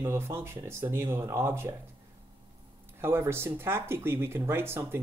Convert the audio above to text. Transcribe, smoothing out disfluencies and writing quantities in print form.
Of a function, it's the name of an object. However, syntactically, we can write something